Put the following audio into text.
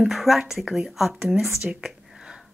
Practically optimistic.